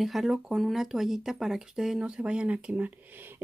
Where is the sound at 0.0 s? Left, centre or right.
Centre.